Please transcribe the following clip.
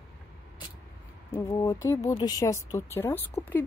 Вот, и буду сейчас тут терраску.